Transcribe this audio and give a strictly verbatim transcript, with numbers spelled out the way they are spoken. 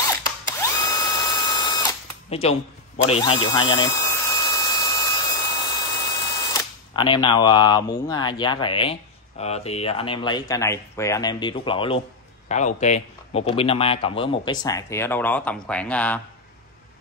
Nói chung body hai triệu hai nha anh em. Anh em nào muốn giá rẻ thì anh em lấy cái này về anh em đi rút lỗi luôn, khá là ok. Một cục pin năm A cộng với một cái sạc thì ở đâu đó tầm khoảng.